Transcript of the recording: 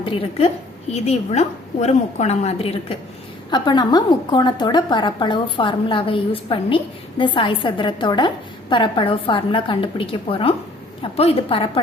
இருக்குது, இது இவ்வளோ ஒரு முக்கோணம் மாதிரி இருக்குது. அப்போ நம்ம முக்கோணத்தோட பரப்பளவு ஃபார்முலாவை யூஸ் பண்ணி இந்த சாய் சதுரத்தோட பரப்பளவு ஃபார்முலா கண்டுபிடிக்க போகிறோம். அப்போ இது பரப்பளவு.